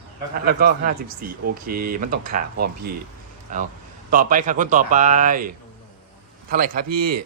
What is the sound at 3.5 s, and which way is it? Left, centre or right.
Speech, centre.